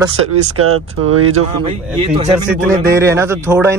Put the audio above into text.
Service का तो ये जो हाँ भाई, ये तो है, मैंने फीचर्स इतने दे रहे हैं ना, तो थोड़ा।